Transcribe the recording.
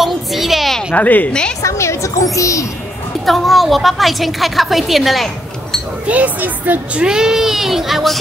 公鸡嘞。哪里？没，上面有一只公鸡。你懂哦，我爸爸以前开咖啡店的嘞。This is the drink I was.